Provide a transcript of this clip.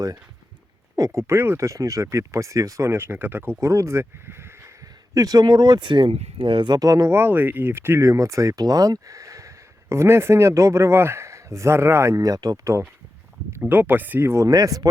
Ну, купили, точніше, під посів соняшника та кукурудзи. І в цьому році запланували і втілюємо цей план внесення добрива зарання, тобто до посіву, не з.